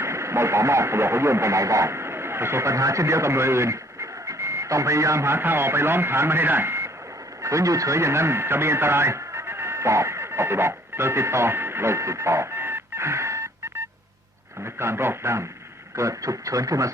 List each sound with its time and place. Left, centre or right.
0.0 s speech: right
7.4 s speech: right
16.0 s speech: right